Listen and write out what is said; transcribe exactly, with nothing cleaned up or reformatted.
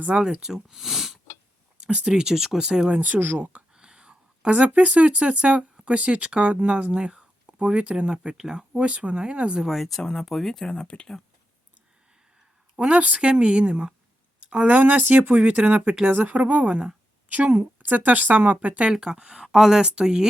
В'язали цю стрічечку, цей ланцюжок. А записується ця косічка, одна з них, повітряна петля. Ось вона і називається вона повітряна петля. У нас в схемі її нема. Але у нас є повітряна петля зафарбована. Чому? Це та ж сама петелька, але стоїть.